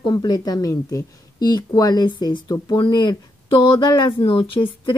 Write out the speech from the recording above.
Completamente. ¿Y cuál es esto? Poner todas las noches